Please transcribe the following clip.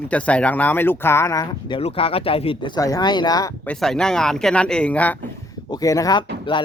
จะใส่รางน้ำให้ลูกค้านะ เดี๋ยวลูกค้าก็ใจผิดเดี๋ยวใส่ให้นะ ไปใส่หน้างานแค่นั้นเองฮะ โอเคนะครับราย